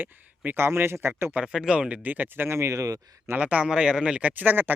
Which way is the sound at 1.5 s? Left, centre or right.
Centre.